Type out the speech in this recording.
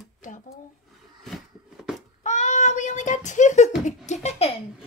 Double. Oh, we only got 2 again.